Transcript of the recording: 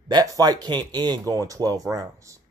That fight can't end going 12 rounds.